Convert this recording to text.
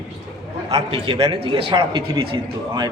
আর পিকে ব্যানার্জিকে সারা পৃথিবী চিনত। আমার।